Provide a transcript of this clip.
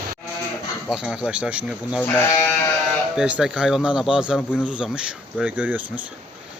Bakın arkadaşlar, şimdi bunların da besiteki hayvanların da bazılarının boynuzu uzamış. Böyle görüyorsunuz.